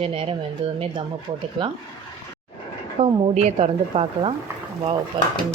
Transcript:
நேரம் வெந்ததுமே தம்மு போட்டுக்கலாம். இப்போ மூடியை திறந்து பார்க்கலாம். வாவ், பருப்பு.